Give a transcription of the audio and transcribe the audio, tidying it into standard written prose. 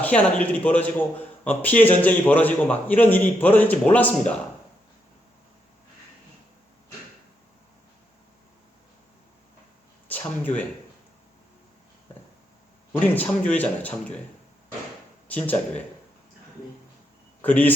희한한 일들이 벌어지고 피해 전쟁이 벌어지고 막 이런 일이 벌어질지 몰랐습니다. 참교회. 우리는 참교회잖아요. 참교회. 진짜 교회.